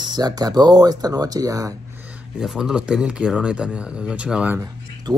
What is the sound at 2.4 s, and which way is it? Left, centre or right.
Speech, centre.